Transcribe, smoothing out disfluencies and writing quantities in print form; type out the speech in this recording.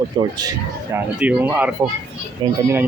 Church. Yan, ito yung arko. Yan kanina.